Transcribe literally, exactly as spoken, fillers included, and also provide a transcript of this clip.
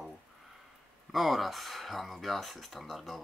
No oraz anubiasy standardowo.